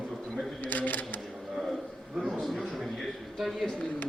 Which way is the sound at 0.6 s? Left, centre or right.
Left.